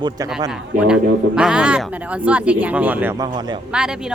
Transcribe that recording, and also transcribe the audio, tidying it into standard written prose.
บูธจักรพันธ์ เดี๋ยว มาฮอดแล้ว แม่ได้ออนซ่อนจังหยัง มาฮอดแล้วมาฮอดแล้ว มาเด้อพี่